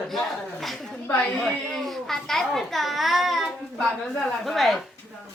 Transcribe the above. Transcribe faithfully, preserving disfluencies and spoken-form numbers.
बाई. हा काय प्रकार? पागल झाला का? बाय.